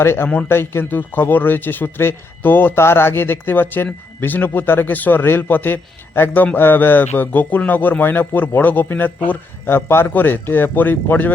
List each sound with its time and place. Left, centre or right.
0.0 s a man's voice: left